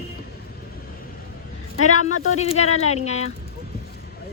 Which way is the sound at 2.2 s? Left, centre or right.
Left.